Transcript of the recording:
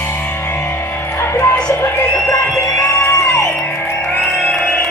Applausje voor deze prachtige meid!